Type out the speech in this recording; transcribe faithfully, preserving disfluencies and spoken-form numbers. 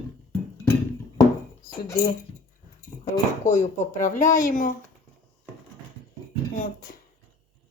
Сюди рукою поправляємо. От.